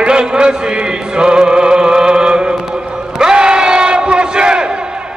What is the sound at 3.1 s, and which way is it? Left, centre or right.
Battle cry, right.